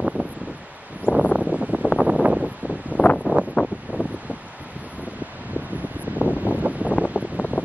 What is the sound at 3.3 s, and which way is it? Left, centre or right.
Wind, right.